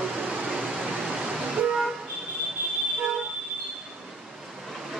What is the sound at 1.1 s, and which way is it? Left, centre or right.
Vehicle, centre.